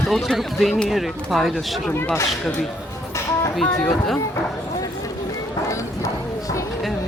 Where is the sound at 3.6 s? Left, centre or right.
Centre.